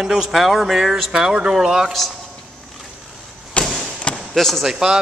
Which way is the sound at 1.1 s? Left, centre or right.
Centre.